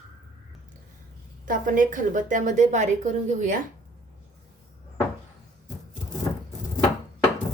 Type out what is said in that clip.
तर आपण एक खलबत्त्यामध्ये बारीक करून घेऊया.